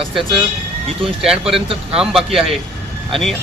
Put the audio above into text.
रस्त्याचं इथून स्टँडपर्यंत काम बाकी आहे आणि.